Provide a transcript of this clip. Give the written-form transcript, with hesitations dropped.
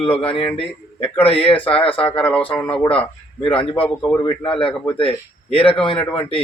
కానివ్వండి, ఎక్కడ ఏ సహాయ సహకారాలు అవసరం ఉన్నా కూడా మీరు అంజిబాబు కబురు పెట్టినా లేకపోతే ఏ రకమైనటువంటి.